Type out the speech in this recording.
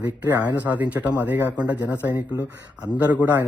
Victory ఆయన సాధించటం, అదే కాకుండా జన సైనికులు అందరూ కూడా ఆయన.